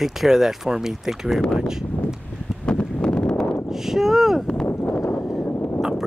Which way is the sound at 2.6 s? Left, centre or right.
Left.